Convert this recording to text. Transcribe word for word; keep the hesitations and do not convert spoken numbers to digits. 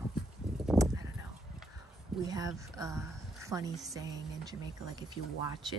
I don't know. We have a funny saying in Jamaica, like if you watch it,